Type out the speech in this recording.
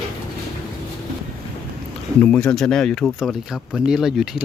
หนุ่มเมืองชล Channel YouTube สวัสดีครับ วันนี้เราอยู่ที่